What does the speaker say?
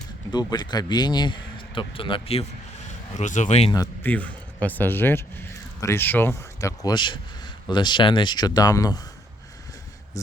Дубль кабіні, тобто напівгрузовий, напівпасажир, прийшов також лише нещодавно.